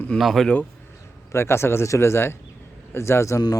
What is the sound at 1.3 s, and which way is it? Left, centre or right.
A man's voice, left.